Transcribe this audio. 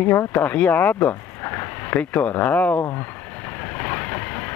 Ó, tá riado, ó. Peitoral.